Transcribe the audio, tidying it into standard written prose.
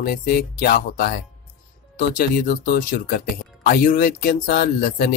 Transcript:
होने से क्या होता है। तो चलिए दोस्तों शुरू करते हैं। आयुर्वेद के अनुसार लहसुन।